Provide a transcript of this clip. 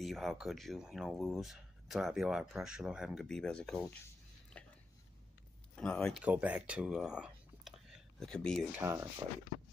How could you, lose? It's gotta be a lot of pressure, though, having Khabib as a coach. I like to go back to the Khabib and Conor fight.